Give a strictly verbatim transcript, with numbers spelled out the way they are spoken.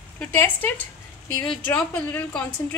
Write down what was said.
To test it, we will drop a little concentrated.